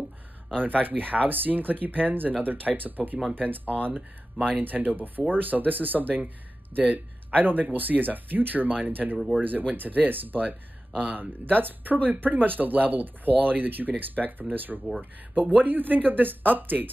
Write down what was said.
In fact, we have seen Clicky Pens and other types of Pokemon pens on My Nintendo before, so this is something that I don't think we'll see as a future My Nintendo reward as it went to this, but that's probably pretty much the level of quality that you can expect from this reward. But what do you think of this update?